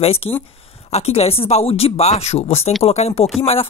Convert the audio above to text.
Skin. Aqui, galera, esses baús de baixo, você tem que colocar ele um pouquinho mais.